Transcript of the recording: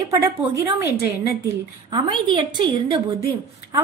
போகிறோம் என்ற எண்ணத்தில் அமைதியற்று இருந்தபோது.